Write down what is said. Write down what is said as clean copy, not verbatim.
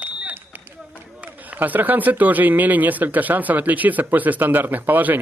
Астраханцы тоже имели несколько шансов отличиться после стандартных положений.